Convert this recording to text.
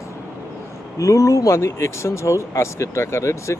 লুলু money exchange house আজকের টাকা রেট যে।